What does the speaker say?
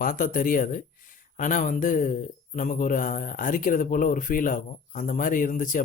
பார்த்தா தெரியாது, ஆனால் வந்து நமக்கு ஒரு அரிக்கிறது போல் ஒரு ஃபீல் ஆகும். அந்த மாதிரி இருந்துச்சு.